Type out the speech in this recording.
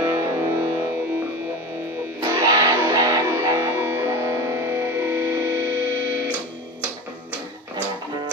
(no speech)